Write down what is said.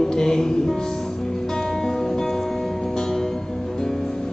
Days.